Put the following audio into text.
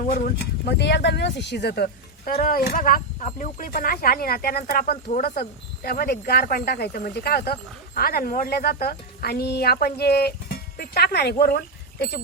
वरून, मग ते एकदम व्यवस्थित शिजतं. तर हे बघा, आपली उकळी पण अशी आली ना, त्यानंतर आपण थोडंसं त्यामध्ये गार पाणी टाकायचं. म्हणजे काय होतं, आधान मोडलं जातं आणि आपण जे पीठ टाकणार आहे वरून त्याची.